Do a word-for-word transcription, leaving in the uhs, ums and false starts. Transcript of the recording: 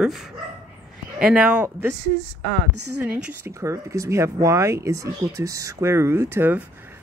And now this is uh, this is an interesting curve because we have y is equal to square root of